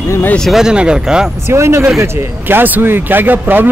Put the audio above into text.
नहीं, मैं शिवाजी नगर का। शिवाजी नगर का छे। क्या क्या प्रॉब्लम?